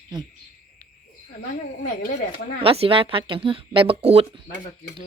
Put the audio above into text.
มันแม่ก็เลยแบบว่าหน้า ว่าสิว่าผักจังเฮ้อใบมะกรูด ใบบัก